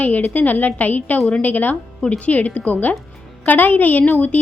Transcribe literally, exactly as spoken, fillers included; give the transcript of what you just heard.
எடுத்து நல்லா டைட்டாக உருண்டைகளாக பிடிச்சி எடுத்துக்கோங்க. கடாயில் எண்ணெய் ஊற்றி.